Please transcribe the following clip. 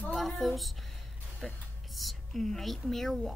Waffles, but it's Nightmare Waffles.